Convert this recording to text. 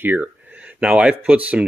Here. Now I've put some